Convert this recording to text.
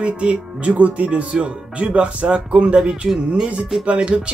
Été du côté bien sûr du Barça. Comme d'habitude, n'hésitez pas à mettre le petit